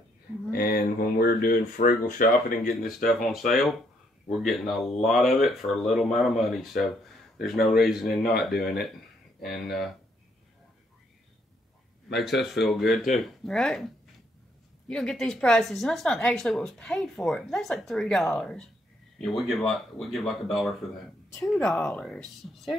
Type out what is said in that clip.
And when we're doing frugal shopping and getting this stuff on sale, we're getting a lot of it for a little amount of money. So there's no reason in not doing it. And makes us feel good too. Right. You don't get these prices, and that's not actually what was paid for it. That's like $3. Yeah, we give like $1 for that. $2.